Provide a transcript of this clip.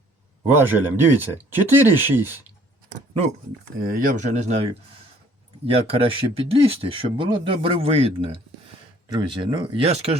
Важелем, дивіться, 4,6. Ну, я вже не знаю, як краще підлізти, щоб було добре видно. Друзі, ну я скажу.